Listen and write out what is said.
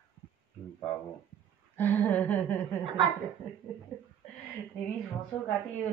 পাবো। 30 বছর কাটিয়ে।